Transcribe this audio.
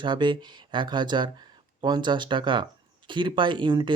হিসাবে 1050 টাকা। ক্ষীরপাই ইউনিটে।